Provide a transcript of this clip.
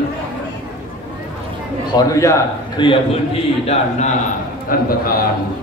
ขออนุญาตเคลียร์พื้นที่ด้านหน้าท่านประธาน